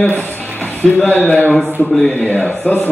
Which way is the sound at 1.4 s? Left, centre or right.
Left.